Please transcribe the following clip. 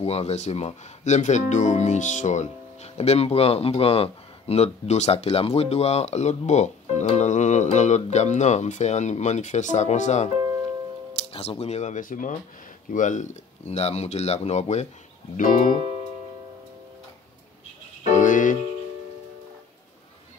Pou ranvèseman. Lè m fè do, mi, sòl. Enben, m pran nòt do sa k te la. M voye do a lòt bò. Nan lòt gam nan. M annik fè sa konsa. Sa se yon premye ranvèseman. Ki pral, m ta moute l la kounye a w ap wè. Do, re.